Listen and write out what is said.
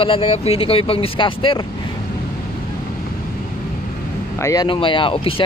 Talaga pwede kami pang newscaster. Ayan o, may official.